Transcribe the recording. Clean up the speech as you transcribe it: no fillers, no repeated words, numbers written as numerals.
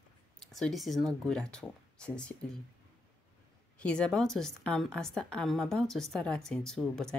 So this is not good at all, sincerely. He's about to I'm about to start acting too, but I